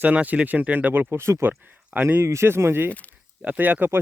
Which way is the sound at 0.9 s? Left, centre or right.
Right.